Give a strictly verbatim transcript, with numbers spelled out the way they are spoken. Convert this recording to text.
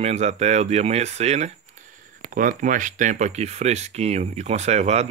Menos até o dia amanhecer, né? Quanto mais tempo aqui fresquinho e conservado,